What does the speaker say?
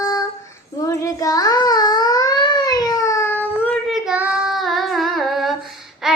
முருகாயா முருகா.